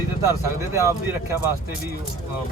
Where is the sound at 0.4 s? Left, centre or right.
Centre.